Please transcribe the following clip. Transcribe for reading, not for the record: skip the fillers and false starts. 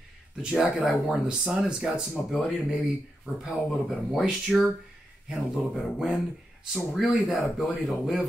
The jacket I wore in the sun has got some ability to maybe repel a little bit of moisture, handle a little bit of wind. So really that ability to live